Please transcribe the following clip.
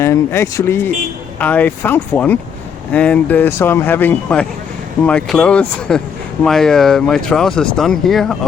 And actually I found one, and so I'm having my clothes, my trousers done here.